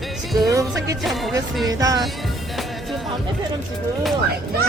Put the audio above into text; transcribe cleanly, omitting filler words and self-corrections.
지금 생길지 한번 보겠습니다. 지금 반대편은 지금. 네.